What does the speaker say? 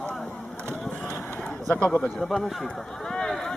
Za kogo będzie? Za Banasika.